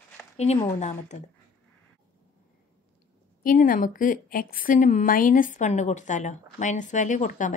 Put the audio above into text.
ഇനി മൂന്നാമത്തത്. ഇനി നമുക്ക് എക്സിന് -1 കൊടുത്താലോ? മൈനസ് വാല്യൂ കൊടുക്കാൻ.